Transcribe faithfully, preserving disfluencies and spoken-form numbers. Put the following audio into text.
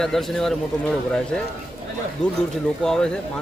દર શનિવારે મોટો મેળો ભરાય છે. દૂર દૂરથી લોકો આવે છે.